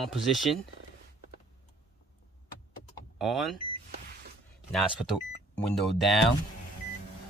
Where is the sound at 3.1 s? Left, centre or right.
Centre.